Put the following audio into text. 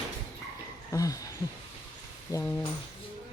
ยัง